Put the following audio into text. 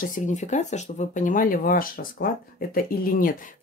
Сигнификация, чтобы вы понимали, ваш расклад это или нет.